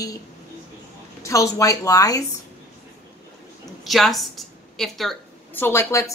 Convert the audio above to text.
Tells white lies just if they're, so like, let's